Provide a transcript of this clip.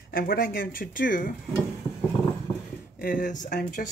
And what I'm going to do is I'm just